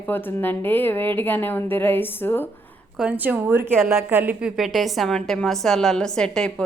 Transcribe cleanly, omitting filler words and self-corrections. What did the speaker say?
అయిపోతుందండి. వేడిగానే ఉంది రైసు. కొంచెం ఊరికి అలా కలిపి పెట్టేసామంటే మసాలాలో సెట్ అయిపోతుంది.